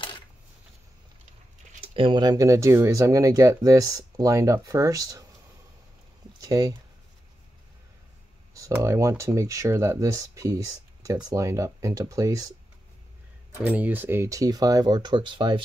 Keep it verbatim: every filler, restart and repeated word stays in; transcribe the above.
And what I'm gonna do is I'm gonna get this lined up first. Okay. So I want to make sure that this piece gets lined up into place. We're gonna use a T five or Torx five.